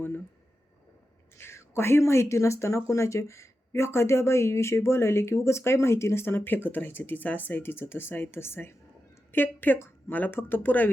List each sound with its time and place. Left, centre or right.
1.4 s speech: left